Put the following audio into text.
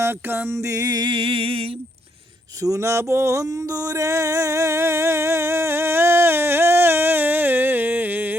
কান্দি। শোনা বন্ধুরে।